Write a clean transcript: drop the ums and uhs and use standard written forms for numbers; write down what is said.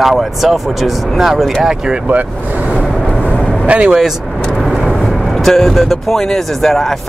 Dawah itself, which is not really accurate. But anyways, the point is that I